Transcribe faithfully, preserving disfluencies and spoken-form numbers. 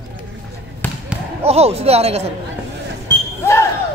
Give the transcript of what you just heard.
ओहो, सिधै हानेका छन्।